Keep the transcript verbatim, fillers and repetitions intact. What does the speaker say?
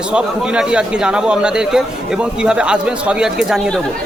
সব খুঁটিনাটি আজকে জানাবো আপনাদেরকে এবং কিভাবে আসবেন সবই আজকে জানিয়ে দেবো।